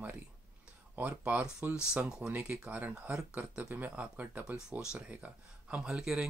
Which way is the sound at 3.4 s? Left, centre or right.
Right.